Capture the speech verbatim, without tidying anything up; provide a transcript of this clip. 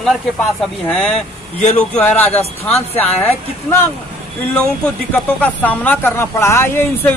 के पास अभी हैं। ये लोग जो है राजस्थान से आए हैं। कितना इन लोगों को दिक्कतों का सामना करना पड़ा है, ये इनसे।